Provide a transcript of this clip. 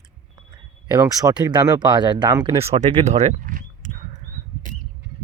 এবং সঠিক দামেও পাওয়া যায়, দাম কিন্তু সঠিকই ধরে।